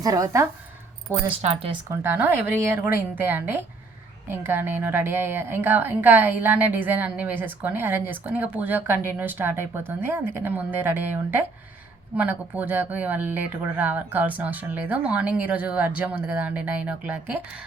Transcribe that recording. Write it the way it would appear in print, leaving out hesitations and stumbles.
తర్వాత పూజ స్టార్ట్ చేసుకుంటాను. Every year కూడా ఇంతే అండి. ఇంకా నేను రెడీ అయ్యా, ఇంకా ఇంకా ఇలానే డిజైన్ అన్నీ వేసేసుకొని అరేంజ్ చేసుకొని ఇంకా పూజ కంటిన్యూ స్టార్ట్ అయిపోతుంది. అందుకనే ముందే రెడీ అయి ఉంటే మనకు పూజకు మళ్ళీ లేట్ కూడా కావాల్సిన అవసరం లేదు. మార్నింగ్ ఈరోజు వర్జం ఉంది కదా అండి 9 o'clockకి.